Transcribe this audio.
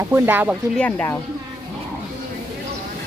พุ่นดาวบักทุเรียนดาว